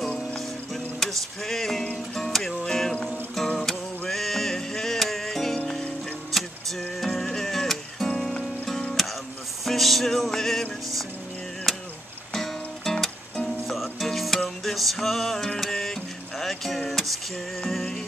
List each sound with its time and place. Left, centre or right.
0.7 s music: centre
4.1 s music: centre
6.3 s vehicle: centre
7.2 s music: centre
8.2 s music: left
9.0 s music: centre
11.7 s a sound: centre
12.4 s music: centre